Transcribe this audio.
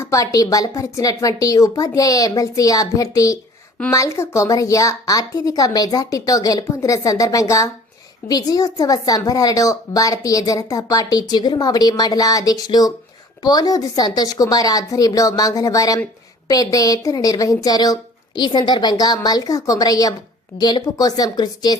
Party బలపరిచినటువంటి ఉపాధ్యాయ MLC అభ్యర్థి మల్క కొమరయ్య అత్యధిక మెజార్టీతో గెలుపొందిన సందర్భంగా విజయోత్సవ సంబరాలను భారతీయ జనతా పార్టీ చిగురుమామిడి మండల అధ్యక్షులు పోలోజు సంతోష్ కుమార్ ఆధ్వర్యంలో మంగళవారం పెద్ద ఎత్తున నిర్వహించారు. ఈ సందర్భంగా మల్కా కొమరయ్య గెలుపు కోసం కృషి చేసిన